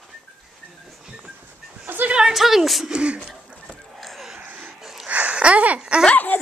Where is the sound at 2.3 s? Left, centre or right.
Centre.